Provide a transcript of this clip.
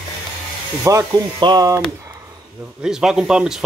Vacuum pump. This vacuum pump is